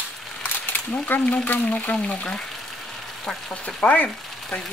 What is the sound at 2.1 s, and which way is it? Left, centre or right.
Speech, left.